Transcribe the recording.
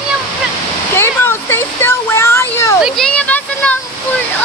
Gabriel, stay still. Where are you? Virginia.